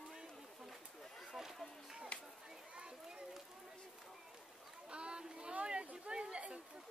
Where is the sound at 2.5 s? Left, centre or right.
Right.